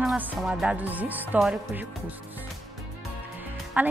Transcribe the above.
Relação a dados históricos de custos. Além